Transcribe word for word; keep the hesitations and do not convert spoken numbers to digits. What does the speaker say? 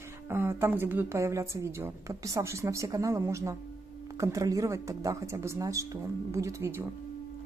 Там, где будут появляться видео. Подписавшись на все каналы, можно контролировать тогда, хотя бы знать, что будет видео.